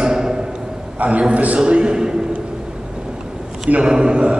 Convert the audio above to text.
On your facility? You know,